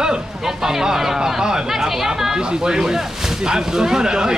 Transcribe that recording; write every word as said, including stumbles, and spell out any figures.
拢包包的，拢包包的，无啊无啊无啊，来，五个客人而已。